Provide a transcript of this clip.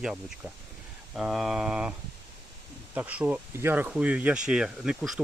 Яблучка. Так що я рахую, я ще не куштував.